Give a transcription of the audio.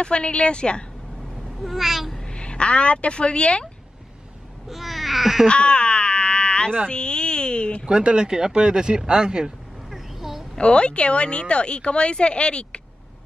Fue en la iglesia? Ah, ¿te fue bien? Ah, mira, sí. Cuéntales que ya puedes decir Ángel. Uy, qué bonito. ¿Y cómo dice Eric?